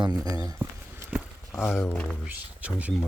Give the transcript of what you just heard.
네. 아유, 정신 못.